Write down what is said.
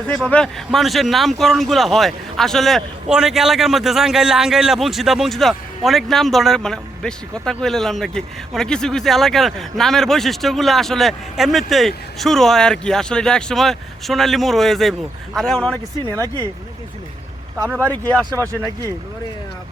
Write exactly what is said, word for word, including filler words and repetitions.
যেভাবে মানুষের নামকরণগুলো হয়, আসলে অনেক এলাকার মধ্যে জাঙ্গাইলা আঙ্গাইলা বংশীদা বংশীদা অনেক নাম ধরনের, মানে বেশি কথা কইলাম নাকি, মানে কিছু কিছু এলাকার নামের বৈশিষ্ট্যগুলো আসলে এমনিতেই শুরু হয় আর কি। আসলে এটা এক সময় সোনালি মোড় হয়ে যাইব। আর এখন অনেকে চিনে নাকি? তো আপনার বাড়ি কি আশেপাশে নাকি?